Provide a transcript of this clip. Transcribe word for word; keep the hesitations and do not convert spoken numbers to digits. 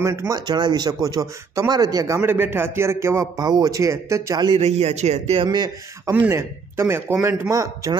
કોમેન્ટમાં જણાવી શકો છો. તમારે ત્યાં ગામડે બેઠા અત્યારે કેવા ભાવો છે તે ચાલી રહ્યા છે તે અમે અમને તમે કોમેન્ટમાં જણાવી.